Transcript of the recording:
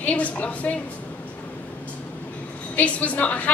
He was bluffing. This was not a